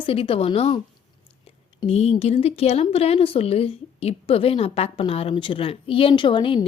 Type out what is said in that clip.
சிரித்தவனோ, நீ இங்கிருந்து கிளம்புறேன்னு சொல்லு, இப்பவே நான் பேக் பண்ண ஆரம்பிச்சிடுறேன் என்றவனே.